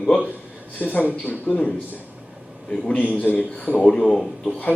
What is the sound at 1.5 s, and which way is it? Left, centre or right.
Speech, left.